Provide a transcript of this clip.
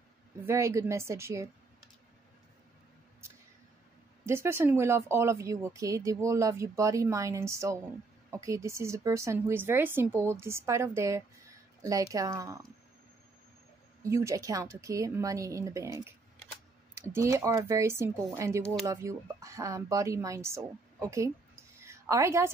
Very good message here. This person will love all of you, okay? They will love you body, mind, and soul, okay? This is the person who is very simple despite of their like huge account, okay? Money in the bank. They are very simple and they will love you body, mind, soul, okay? All right, guys.